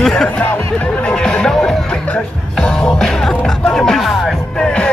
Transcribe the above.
Look in my eyes.